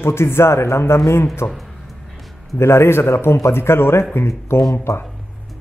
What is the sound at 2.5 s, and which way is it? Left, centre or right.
Speech, left.